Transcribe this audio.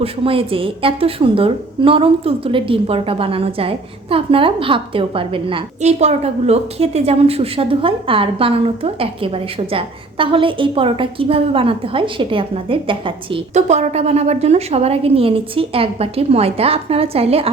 সময়ে যে এত সুন্দর নরম তুলতুলে ডিম পরোটা বানানো যায় তা আপনারা ভাবতেও পারবেন না। এই পরোটাগুলো খেতে যেমন সুস্বাদু হয় আর বানানো তো একেবারে সোজা। তাহলে এই পরোটা কিভাবে বানাতে হয় সেটাই আপনাদের দেখাচ্ছি। তো পরোটা বানাবার জন্য সবার আগে নিয়ে নিচ্ছি এক বাটি ময়দা। আপনারা চাইলে